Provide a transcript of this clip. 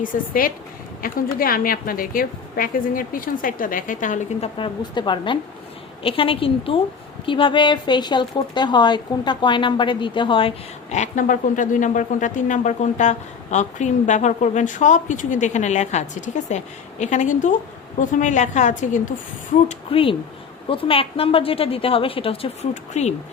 পিসের সেট। এখন যদি আমি আপনাদেরকে প্যাকেজিংয়ের পিছন সাইডটা দেখাই তাহলে কিন্তু আপনারা বুঝতে পারবেন এখানে কিন্তু কিভাবে ফেশিয়াল করতে হয়, কোনটা কয় নাম্বারে দিতে হয়, 1 নাম্বার কোনটা, 2 নাম্বার কোনটা, 3 নাম্বার কোনটা ক্রিম ব্যবহার করবেন, সব কিছু কিন্তু এখানে লেখা আছে, ঠিক আছে। এখানে কিন্তু প্রথমেই লেখা আছে কিন্তু ফ্রুট ক্রিম। প্রথমে 1 নাম্বার যেটা দিতে হবে সেটা হচ্ছে ফ্রুট ক্রিম।